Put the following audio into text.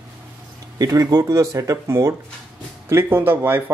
It will go to the setup mode. Click on the Wi-Fi.